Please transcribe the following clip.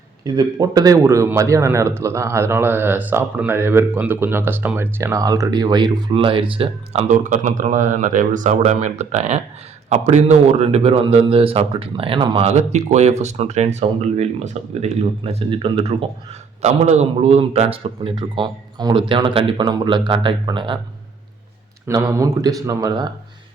இது போட்டதே ஒரு மதியான நேரத்தில் தான். அதனால் சாப்பிட நிறைய பேருக்கு வந்து கொஞ்சம் கஷ்டமாயிடுச்சு. ஏன்னா ஆல்ரெடி வயிறு ஃபுல்லாகிடுச்சு. அந்த ஒரு காரணத்தினால நிறைய பேர் சாப்பிடாம இருந்துட்டாங்க. அப்படி இருந்தும் ஒரு 2 பேர் வந்து வந்து சாப்பிட்டுட்டு இருந்தாங்க. நம்ம அகத்தி கோயஃபஸ்ட் ட்ரெயின் சவுண்டல் வேலி மசால் விதைகள் விற்பனை செஞ்சுட்டு வந்துட்டுருக்கோம். தமிழகம் முழுவதும் டிரான்ஸ்போர்ட் பண்ணிகிட்ருக்கோம். உங்களுக்கு தேவையான கண்டிப்பாக நம்பரில் கான்டாக்ட் பண்ணுங்கள். நம்ம முன்கூட்டியே சொன்ன மாதிரி தான்.